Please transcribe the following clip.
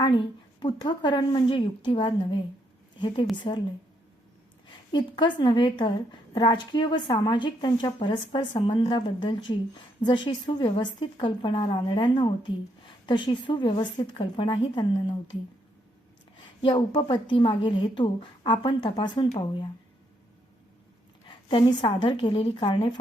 आणि पृथक्करण म्हणजे युक्तिवाद नव्हे, हे ते विसरले. इतकंच नव्हे तर राजकीय व सामाजिक त्यांच्या परस्पर संबंधाबद्दलची जशी सुव्यवस्थित कल्पना रानड्यांना होती, तशी सुव्यवस्थित कल्पनाही त्यांना नव्हती. या उपपत्तीमागील हेतू आपण तपासून पाहूया. त्यांनी सादर केलेली कारणे.